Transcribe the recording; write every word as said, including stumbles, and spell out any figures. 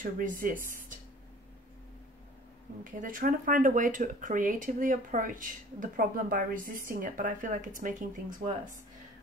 To resist. Okay, they're trying to find a way to creatively approach the problem by resisting it, but I feel like it's making things worse.